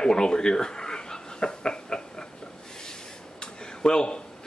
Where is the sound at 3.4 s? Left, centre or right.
Left.